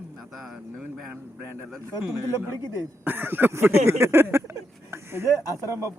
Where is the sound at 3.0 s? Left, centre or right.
Right.